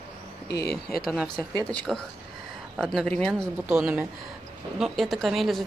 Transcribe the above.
И это на всех веточках одновременно с бутонами. Ну, эта камелия.